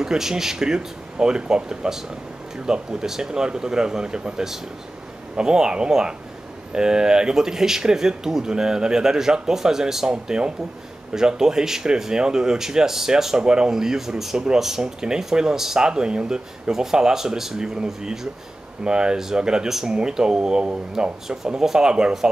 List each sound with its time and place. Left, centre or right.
0.0 s speech: centre